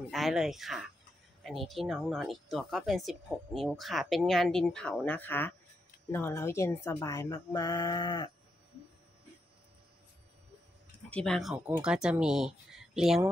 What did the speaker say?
ได้เลยค่ะ อันนี้ที่น้องนอนอีกตัวก็เป็น 16 นิ้วค่ะ เป็นงานดินเผานะคะ นอนแล้วเย็นสบายมากๆ ที่บ้านของกุ้งก็จะมีเลี้ยง